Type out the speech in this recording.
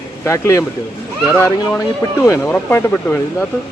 Tackle ചെയ്യാൻ പറ്റിയത്. വേറെ ആരെങ്കിലും ആണെങ്കിൽ പെട്ടുപോയേനെ, ഉറപ്പായിട്ട് പെട്ടുപോയേനെ. ഇതിനകത്ത്.